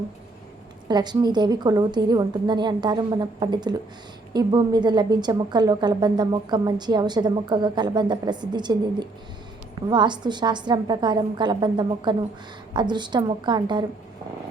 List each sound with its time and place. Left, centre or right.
0.9 s a woman's voice: centre